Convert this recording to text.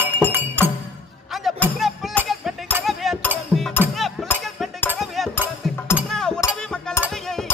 அந்த பெற்ற பிள்ளைகள் பெண்டு கரவே துறந்து, பெற்ற பிள்ளைகள் பெண்டு கரவே துறந்து, உறவி மக்கள் அலையை.